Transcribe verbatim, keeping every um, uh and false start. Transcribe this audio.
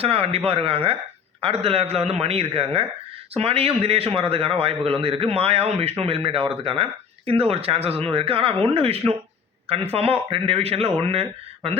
கண்டிப்பாக இருக்காங்க. அடுத்த நேரத்தில் வந்து மணி இருக்காங்க. ஸோ மணியும் தினேஷும் வர்றதுக்கான வாய்ப்புகள் வந்து இருக்குது. மாயாவும் விஷ்ணுவும் எலிமினேட் ஆகிறதுக்கான இந்த ஒரு சான்சஸ் வந்து இருக்குது. ஆனால் ஒன்று விஷ்ணு கன்ஃபார்மாக ரெண்டு எவிக்ஷனில் ஒன்று வந்து.